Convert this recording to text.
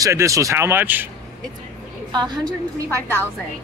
Said this was how much? It's $125,000.